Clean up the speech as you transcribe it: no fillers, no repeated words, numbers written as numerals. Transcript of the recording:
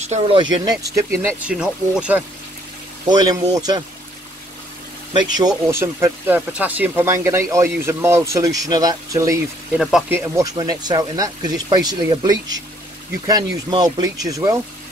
Sterilise your nets, dip your nets in hot water, boiling water. Make sure, or some potassium permanganate. I use a mild solution of that to leave in a bucket and wash my nets out in that, because it's basically a bleach. You can use mild bleach as well.